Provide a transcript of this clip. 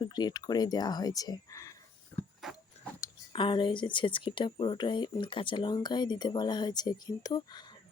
Great করে দেওয়া হয়েছে। আর এই যে ছেঁচকিটা পুরোটাই কাঁচা লঙ্কাই দিতে বলা হয়েছে, কিন্তু।